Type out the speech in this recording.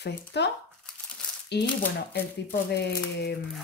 Perfecto. Y bueno, el tipo de